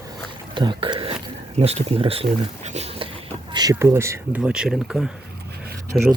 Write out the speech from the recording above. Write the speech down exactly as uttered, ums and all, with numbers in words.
Так, наступна рослина. Щепилось два черенка. Жодного.